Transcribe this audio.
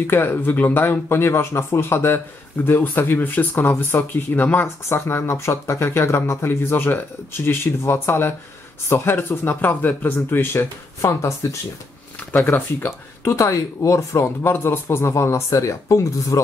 Wyglądają, ponieważ na Full HD, gdy ustawimy wszystko na wysokich i na maxach, na przykład tak jak ja gram na telewizorze 32 cale, 100 Hz, naprawdę prezentuje się fantastycznie ta grafika. Tutaj Warfront, bardzo rozpoznawalna seria, punkt zwrotny.